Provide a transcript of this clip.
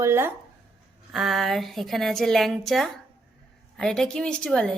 আর এখানে আছে ল্যাংচা, আর এটা কি মিষ্টি বলে?